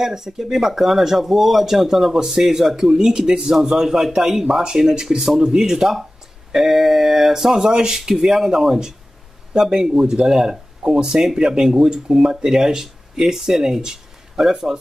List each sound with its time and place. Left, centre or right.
0.0 s speech: centre
2.1 s speech: right
3.0 s speech: right